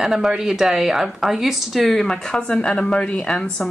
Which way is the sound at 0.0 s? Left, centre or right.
Centre.